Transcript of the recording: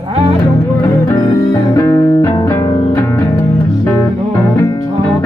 I don't worry. Sit on top.